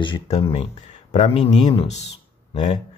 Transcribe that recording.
Também. Para meninos, né?